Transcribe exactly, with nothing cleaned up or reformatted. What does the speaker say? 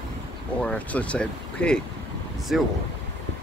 Or I should say pig zero.